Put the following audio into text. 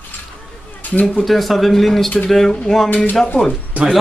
Nu putem să avem liniște de oamenii de acolo.